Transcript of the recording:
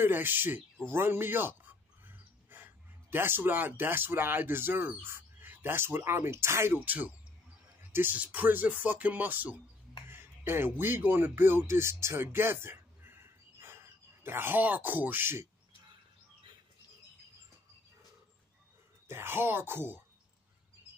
That shit. Run me up. That's what I deserve. That's what I'm entitled to. This is prison fucking muscle. And we gonna build this together. That hardcore shit. That hardcore.